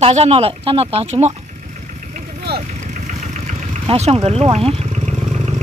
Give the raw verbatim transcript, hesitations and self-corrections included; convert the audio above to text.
Ta ra nó lại, ra nó tao chúng ạ. Nó xong cái luôn hết.